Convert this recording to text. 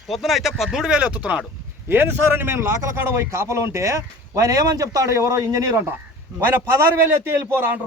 పొద్దున అయితే 13,000 ఎత్తుతున్నాడు. ఏంది సార్ అని మేము లాకల కాడ పోయి కాపలు ఉంటే ఆయన ఏమని చెప్తాడు, ఎవరో ఇంజనీర్ అంట, ఆయన 16,000 ఎత్తి వెళ్ళిపోరా అంటారు.